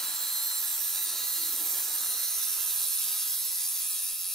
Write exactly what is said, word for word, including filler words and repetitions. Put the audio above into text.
(no speech)